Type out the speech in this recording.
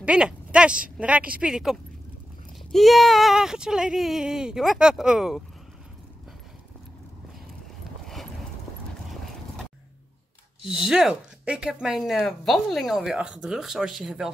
Binnen, thuis. Dan raak je Speedy, kom. Ja, goed zo, lady. Wow. Zo, ik heb mijn wandeling alweer achter de rug, zoals je wel